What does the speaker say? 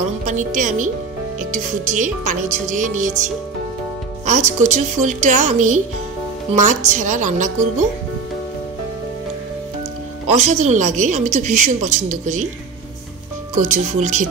গরম পানিতে আমি একটু ফুটিয়ে পানি ঝরিয়ে নিয়েছি। আজ কচু ফুলটা আমি মাছ ছাড়া রান্না করব। অসাধারণ লাগে, আমি তো ভীষণ পছন্দ করি কচু ফুল খেতে।